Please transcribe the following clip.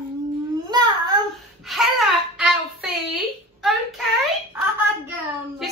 Mum. Hello, Alfie. Okay. This